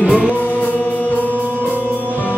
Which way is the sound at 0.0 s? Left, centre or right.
Centre.